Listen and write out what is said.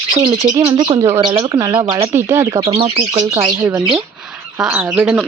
So இந்த செடியை வந்து கொஞ்சம் ஓரளவுக்கு நல்லா வளர்த்திட்டு அதுக்கப்புறமா பூக்கள் காய்கள் வந்து விடணும்.